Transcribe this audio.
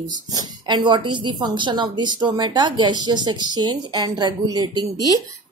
And what is the function of the stomata? Gaseous exchange and regulating the